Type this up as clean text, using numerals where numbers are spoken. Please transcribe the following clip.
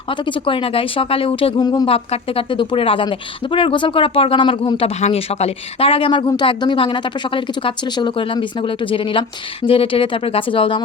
অত কিছু করি না গাই। সকালে উঠে ঘুম ঘুম ভাব কাটতে কাটতে দুপুরের আজান দেয়। দুপুরের গোসল করার পর গান আমার ঘুমটা ভাঙে সকালে, তার আগে আমার ঘুমটা একদমই ভাঙে না। তারপর সকালের কিছু কাজ ছিল সেগুলো করে নিলাম, বিছনাগুলো একটু ঝেড়ে নিলাম, ঝেড়ে টেরে তারপর গাছে জল দেওয়া।